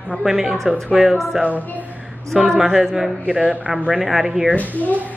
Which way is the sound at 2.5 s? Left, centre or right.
Centre.